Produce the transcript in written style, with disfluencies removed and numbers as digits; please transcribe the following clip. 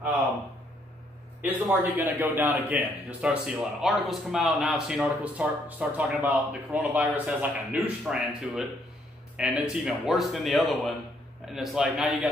Is the market going to go down again? You'll start to see a lot of articles come out. Now I've seen articles start talking about the coronavirus has like a new strand to it, and it's even worse than the other one. And it's like now you got